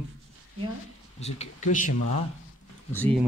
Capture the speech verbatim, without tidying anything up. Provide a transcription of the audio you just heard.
Ja. Dus ik kus je maar. Dan zie je.